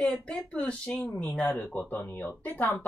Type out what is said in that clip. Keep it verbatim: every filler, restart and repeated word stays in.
ペプシンになることによってタンパ